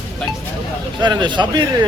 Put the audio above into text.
Thanks. Sir, இந்த ஷபீர்.